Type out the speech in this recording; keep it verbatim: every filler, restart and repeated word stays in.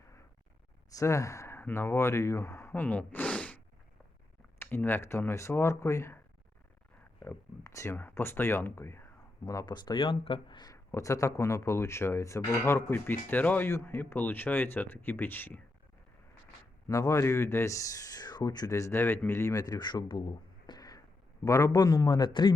Це наварюю, ну, інвекторною сваркою, е, цим постоянкою. Вона постоянка. Оце так воно виходить. Болгаркою підтираю, і виходить такі бичі. Наварюю десь, хочу десь дев'ять міліметрів, щоб було. Барабан у мене три.